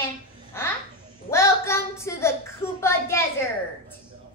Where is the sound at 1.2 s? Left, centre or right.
Centre.